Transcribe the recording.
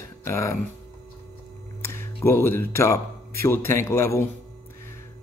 Go all the way to the top, fuel tank level.